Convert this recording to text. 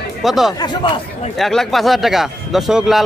কত? 1,05,000 টাকা। দর্শক লাল।